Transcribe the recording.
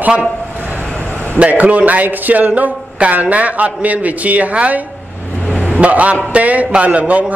ផុតដែលខ្លួនឯងខ្ជិលនោះ កាលណាអត់មានវិជាហើយ បើអត់ទេ បើល្ងង។